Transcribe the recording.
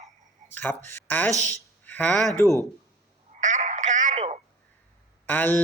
ครับอัชฮาดู อัชฮาดู อัล